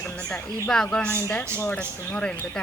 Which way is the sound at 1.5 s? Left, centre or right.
Left.